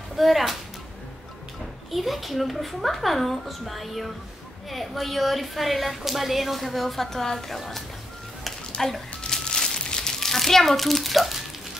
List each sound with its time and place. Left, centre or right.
0.1 s speech: centre
1.9 s a woman's voice: centre
9.3 s crumpling: centre